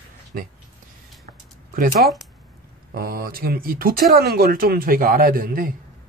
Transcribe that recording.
네. 그래서 지금 이 도체라는 거를 좀 저희가 알아야 되는데.